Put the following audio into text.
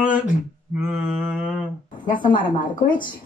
Ja sam Mara Marković.